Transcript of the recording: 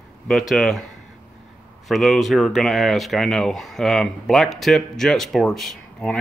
But for those who are going to ask, I know. Blacktip Jet Sports on